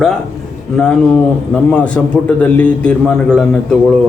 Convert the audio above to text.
ನಾನು ನಮ್ಮ ಸಂಪುಟದಲ್ಲಿ ತೀರ್ಮಾನಗಳನ್ನು ತಗೊಳ್ಳುವ.